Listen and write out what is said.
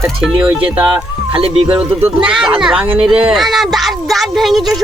ছেলে হয়েছে তা খালি বিয়ে করবো তো দাঁত ভাঙেনি রে। না না, দাঁত ভেঙেছে।